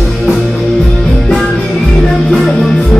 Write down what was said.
痛みだけを。